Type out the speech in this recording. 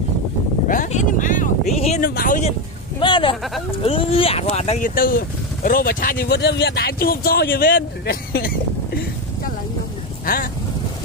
ហ៎ ហ៊ានខ្ញុំឲ្យ ហ៊ានខ្ញុំឲ្យទៀតមើលអឺអាហ្នឹងទៅរកបច្ឆាជីវិតវាដែរជួបសោះយីវិញ ចាឡើងខ្ញុំ ហ៎។